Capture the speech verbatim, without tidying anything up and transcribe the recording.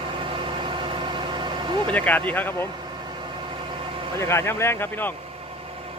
อู้บรรยากาศดีครับครับผม บรรยากาศย่ำแรงครับพี่น้อง